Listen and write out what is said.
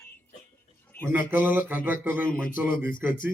కొన్ని అక్కల కాంట్రాక్టర్లను మంచోళ్ళని తీసుకొచ్చి.